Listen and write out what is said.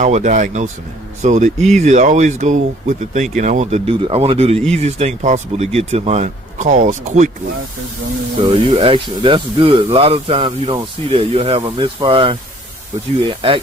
Hour diagnosing it. So the easy, I always go with the thinking, I want to do the easiest thing possible to get to my cause quickly. So you actually, that's good. A lot of times you don't see that. You'll have a misfire, but you act.